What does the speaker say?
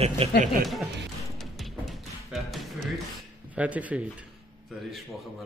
Fertig für heute. Fertig für heute. Den Rest machen wir.